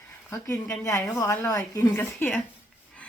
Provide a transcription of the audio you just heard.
เขากินกันใหญ่เขาบอกอร่อยกินกระเทียม